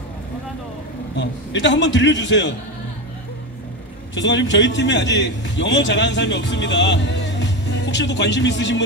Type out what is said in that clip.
일단 한번 들려주세요. 죄송하지만 저희 팀에 아직 영어 잘하는 사람이 없습니다. 혹시라도 관심 있으신 분.